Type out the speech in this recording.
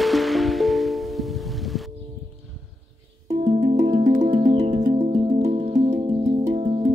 (no speech)